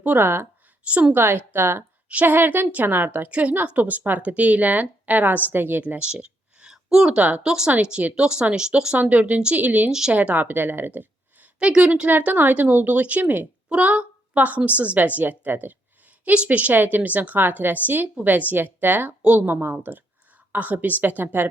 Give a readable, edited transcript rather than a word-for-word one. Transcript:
Bura Sumqayıtda, şəhərdən kənarda Köhnə avtobus parkı deyilən ərazidə yerləşir. Burada 92, 93, 94-cü ilin şəhid abidələridir. Və görüntülərdən aydın olduğu kimi, bura baxımsız vəziyyətdədir. Heç bir şəhidimizin xatirəsi bu vəziyyətdə olmamalıdır. Axı biz vətənpərvər.